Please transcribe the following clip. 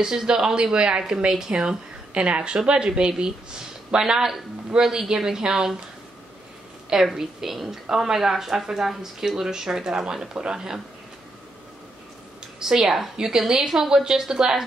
This is the only way I can make him an actual budget baby, by not really giving him everything. Oh my gosh, I forgot his cute little shirt that I wanted to put on him. So yeah, you can leave him with just the glass.